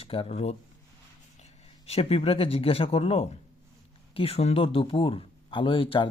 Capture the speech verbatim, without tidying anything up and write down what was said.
রোদ। সে পিঁপড়াকে জিজ্ঞাসা করলো, কি সুন্দর দুপুর, আলোয় চার।